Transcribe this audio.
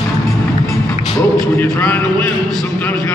Folks, when you're trying to win, sometimes you got